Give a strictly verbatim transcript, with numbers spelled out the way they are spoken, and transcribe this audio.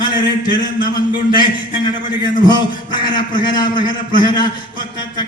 മലരിട്ടിരുന്ന മങ്കുണ്ട് ഞങ്ങളുടെ പഠിക്കുന്നു. ഭോ പ്രഹര പ്രഹര പ്രഹര പ്രഹര. ഒറ്റ.